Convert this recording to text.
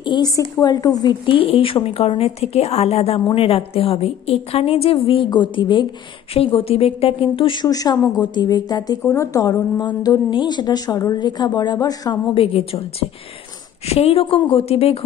S equal to VT এই সমীকরণের থেকে আলাদা, মনে রাখতে হবে। এখানে যে ভি গতিবেগ, সেই গতিবেগটা কিন্তু সুষম গতিবেগ, তাতে কোনো ত্বরণ মন্দন নেই, সেটা সরলরেখা বরাবর সমবেগে চলছে। সেই রকম গতিবেগ।